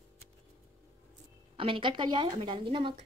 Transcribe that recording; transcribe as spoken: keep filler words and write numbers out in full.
अब मैंने कट कर लिया है। अब मैं डालूंगी नमक।